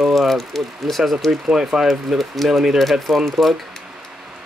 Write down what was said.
This has a 3.5 millimeter headphone plug.